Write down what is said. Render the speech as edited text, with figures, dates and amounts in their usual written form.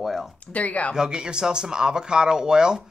Oil. There you go. Go get yourself some avocado oil.